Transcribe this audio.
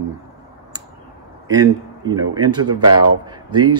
in, you know, into the valve. These